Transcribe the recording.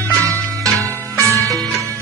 (no speech)